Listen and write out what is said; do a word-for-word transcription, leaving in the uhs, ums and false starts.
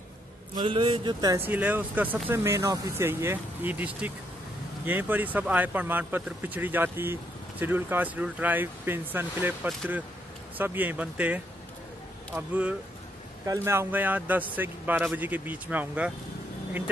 मतलब ये जो तहसील है उसका सबसे मेन ऑफिस यही है, ई डिस्ट्रिक्ट। यहीं पर ही सब आय प्रमाण पत्र, पिछड़ी जाति, schedule caste, schedule tribe, pension के लिए पत्र सब यहीं बनते हैं। अब कल मैं आऊँगा यहाँ दस से बारह बजे के बीच में आऊँगा।